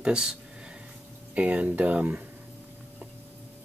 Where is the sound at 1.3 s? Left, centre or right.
Right.